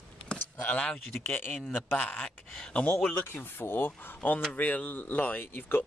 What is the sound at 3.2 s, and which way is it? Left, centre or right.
Speech, left.